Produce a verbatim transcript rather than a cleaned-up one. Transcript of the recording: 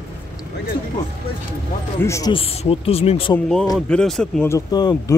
Үч жүз отуз миң сомго беребиз дейт. Мына жакта.